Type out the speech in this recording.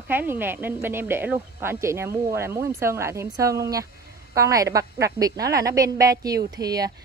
Khá liên lạc nên bên em để luôn. Còn anh chị nào mua là muốn em sơn lại thì em sơn luôn nha. Con này đặc biệt nó là nó bên ba chiều thì.